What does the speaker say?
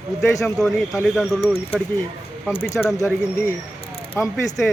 ఉద్దేశంతో తల్లిదండ్రులు ఇక్కడికి పంపించడం జరిగింది. పంపిస్తే.